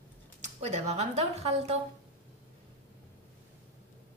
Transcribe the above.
ودابا غنبداو نخلطو.